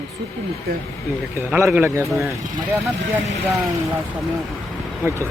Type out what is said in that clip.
Soup முட்டை. Okay sir, நல்லா இருக்குங்களா இங்கே எப்பவுமே? மதியானம் பிரியாணி தான் நல்லா செம்மையாக இருக்கும். ஓகே.